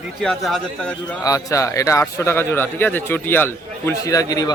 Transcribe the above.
নিচে আছে 1000 টাকা জোড়া। আচ্ছা, এটা 800 টাকা জোড়া, ঠিক আছে। চটিয়াল ফুলশিরা গিরিবাজ।